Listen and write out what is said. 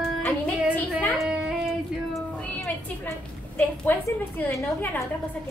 A mí me chiflan. Bello. Sí, me chiflan. Después del vestido de novia, la otra cosa que